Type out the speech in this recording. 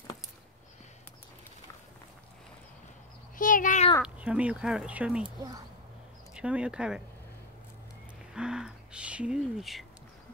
Here they are. Show me your carrot. Show me. Show me your carrot. Huge.